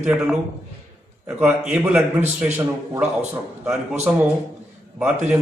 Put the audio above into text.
తెలివితేటలు, ఒక able administration కూడా అవసరం. దానికోసము భారతీయ జనతా